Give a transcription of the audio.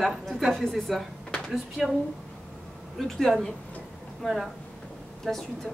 Tout à fait, c'est ça. Le Spirou, le tout dernier. Voilà, la suite.